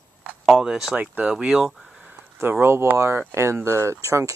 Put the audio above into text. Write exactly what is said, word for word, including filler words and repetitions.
All this, like the wheel, the roll bar, and the trunk.